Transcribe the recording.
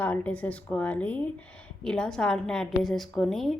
Salt వేసేసుకోవాలి. ఇలా సాల్ట్ని యాడ్ చేసేసుకొని.